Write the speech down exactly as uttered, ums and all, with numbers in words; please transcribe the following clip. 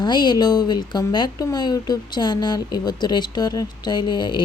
Hi hello welcome back to my YouTube channel. ಇವತ್ತು restaurant style.